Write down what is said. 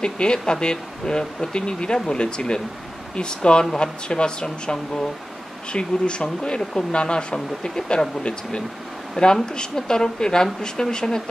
থেকে তাদের প্রতিনিধিরা বলেছিলেন। ইস্কন, ভারত সেবাশ্রম সংঘ, শ্রীগুরু সংঘ, এরকম নানা সংঘ থেকে তারা বলেছিলেন। রামকৃষ্ণ মিশনের।